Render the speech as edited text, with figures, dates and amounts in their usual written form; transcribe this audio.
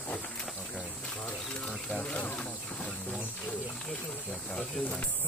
Okay. First house is 31. Next house is 9.